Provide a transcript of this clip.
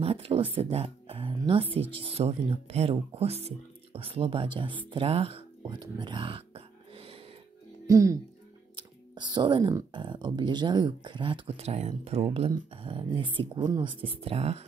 Smatralo se da noseći sovino pero u kosi oslobađa strah od mraka. Sove nam obilježavaju kratkotrajan problem, nesigurnost i strah.